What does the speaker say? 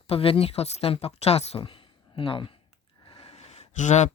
Odpowiednich odstępach czasu. No. Że